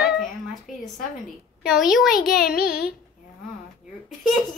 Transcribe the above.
I can. My speed is 70. No, you ain't getting me. Yeah, you're.